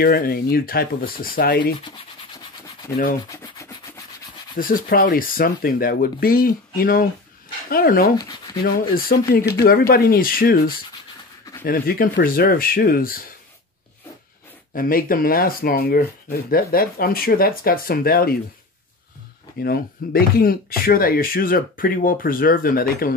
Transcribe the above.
In a new type of a society, you know, this is probably something that would be, you know, I don't know, you know, it's something you could do. Everybody needs shoes, and if you can preserve shoes and make them last longer, that I'm sure that's got some value. You know, making sure that your shoes are pretty well preserved and that they can